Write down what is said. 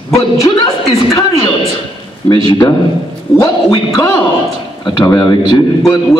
But Judas Iscariot Mais Judas worked with God, a travaillé avec Dieu, but